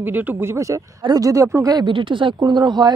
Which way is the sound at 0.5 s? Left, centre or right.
Right.